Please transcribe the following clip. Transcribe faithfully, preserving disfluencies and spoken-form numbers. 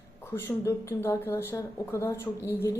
Kurşun döktüğümde arkadaşlar o kadar çok iyi geliyor.